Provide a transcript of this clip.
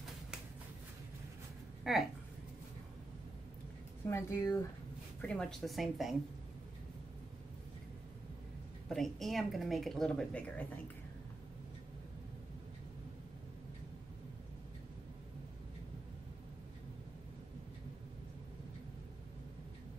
All right. So I'm going to do pretty much the same thing, but I am going to make it a little bit bigger, I think.